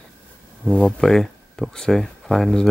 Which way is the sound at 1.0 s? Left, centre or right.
Centre.